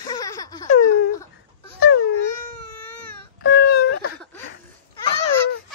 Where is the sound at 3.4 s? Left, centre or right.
Left.